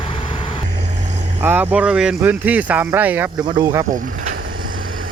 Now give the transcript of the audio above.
บริเวณพื้นที่3ไร่ครับ เดี๋ยวมาดูครับผม